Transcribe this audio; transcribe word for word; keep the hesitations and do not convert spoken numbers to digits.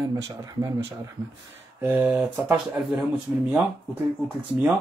ما شاء الرحمن ما شاء الرحمن. آه تسعطاش ألف درهم وثمنمية و ثلاثمية.